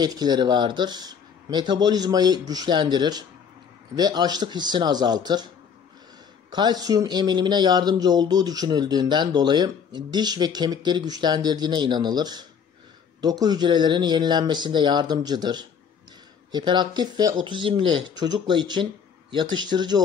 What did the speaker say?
Etkileri vardır. Metabolizmayı güçlendirir ve açlık hissini azaltır. Kalsiyum emilimine yardımcı olduğu düşünüldüğünden dolayı diş ve kemikleri güçlendirdiğine inanılır. Doku hücrelerinin yenilenmesinde yardımcıdır. Hiperaktif ve otizmli çocuklar için yatıştırıcı.